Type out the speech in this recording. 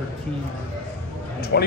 13. 20.